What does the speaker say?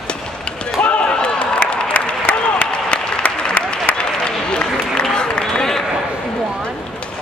One.